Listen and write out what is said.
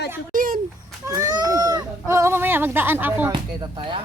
Yan. Oo, mamaya magdaan ako. Kay tataya.